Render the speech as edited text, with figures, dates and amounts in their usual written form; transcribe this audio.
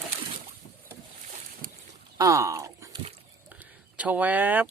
อ้าว ชะแวบ